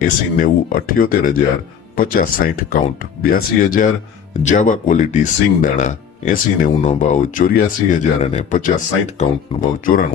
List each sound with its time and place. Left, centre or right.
0.0 s speech: left